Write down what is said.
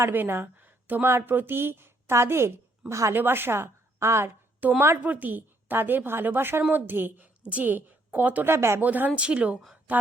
পারবে না। তোমার প্রতি তাদের ভালোবাসা আর তোমার প্রতি তাদের ভালোবাসার মধ্যে যে কতটা ব্যবধান ছিল তা।